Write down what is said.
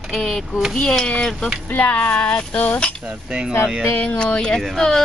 Cubiertos, platos, sartén, ollas, todo.